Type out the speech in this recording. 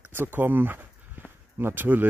Zu kommen. Natürlich.